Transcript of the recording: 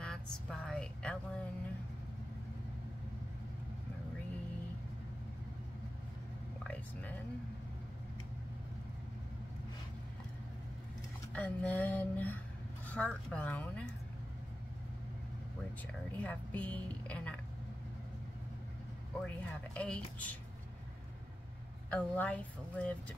That's by Ellen Marie Wiseman. And then Heartbone, which I already have B and I already have H. A Life Lived